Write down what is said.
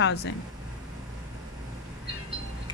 Housing.